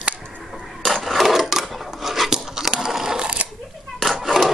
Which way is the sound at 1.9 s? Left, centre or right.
Centre.